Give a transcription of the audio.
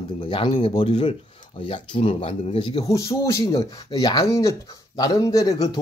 거예요. 양의 머리를 준으로 만드는 게 이게 수호신, 양이 이제 나름대로 그.